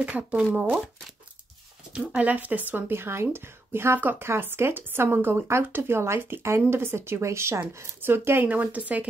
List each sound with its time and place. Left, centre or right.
0.0 s speech: centre
2.1 s a woman's voice: right
8.0 s a woman's voice: right